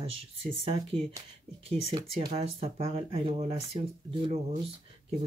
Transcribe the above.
C'est ça qui ce tirage, ça parle à une relation douloureuse qui vous